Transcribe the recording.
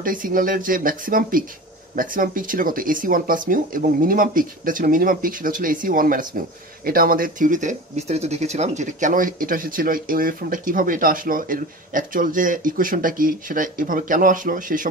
সিগন্যালের যে maximum pick ছিল কত? AC 1 plus mu, এবং মিনিমাম পিক, এটা ছিল মিনিমাম পিক, সেটা ছিল AC 1 minus mu. এটা আমাদের থিওরিতে বিস্তারিত দেখেছিলাম যে এটা কেন এটা এসেছিল, এই ওয়েভফর্মটা কিভাবে এটা আসলো, এর অ্যাকচুয়াল যে ইকুয়েশনটা কি, সেটা এভাবে কেন আসলো, সেই।